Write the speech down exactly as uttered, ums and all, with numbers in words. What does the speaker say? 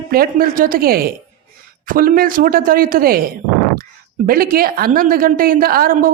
Plate meals ಜೊತೆಗೆ full meals ಊಟ ದೊರೆಯುತ್ತದೆ. ಬೆಳಿಗ್ಗೆ ಹನ್ನೊಂದು ಗಂಟೆಯಿಂದ ಆರಂಭ.